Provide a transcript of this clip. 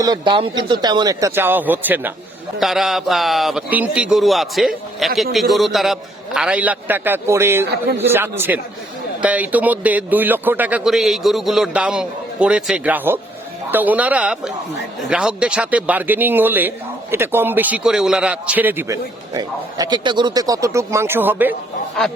দাম কিন্তু তেমন একটা চাওয়া হচ্ছে না। তারা তিনটি গরু আছে, এক একটি গরু তারা 2.5 লাখ টাকা করে চাচ্ছেন। তাই ইতোমধ্যে 2 লক্ষ টাকা করে এই গরুগুলোর দাম পড়েছে গ্রাহক। তা ওনারা গ্রাহকদের সাথে বার্গেনিং হলে এটা কম বেশি করে ওনারা ছেড়ে দিবেন। এক একটা গরুতে কতটুক মাংস হবে?